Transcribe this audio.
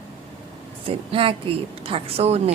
เสร็จ5กลีบถักโซ่